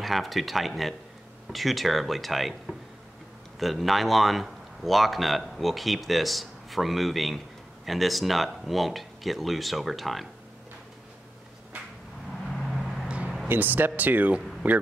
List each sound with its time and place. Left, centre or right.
0.0 s speech: centre
3.5 s speech: centre
12.5 s vehicle: centre
13.5 s speech: right